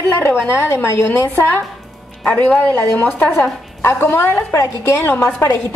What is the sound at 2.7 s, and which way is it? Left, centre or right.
A woman's voice, centre.